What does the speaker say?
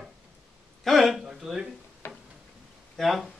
Come in. Dr. Levy? Yeah?